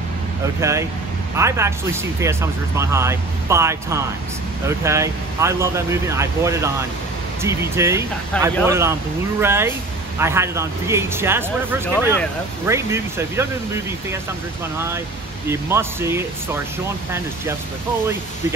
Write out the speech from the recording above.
Okay? I've actually seen Fast Times at Ridgemont High 5 times, okay? I love that movie, and I bought it on DVD. I bought it on Blu-ray. I had it on VHS when it first came out. Yeah. Great movie. So if you don't know the movie Fast Times at Ridgemont High, you must see it. It stars Sean Penn as Jeff Spicoli. We